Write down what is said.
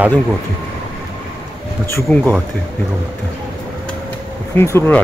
놔둔 것 같아. 죽은 것 같아, 내가 볼 때. 풍수를.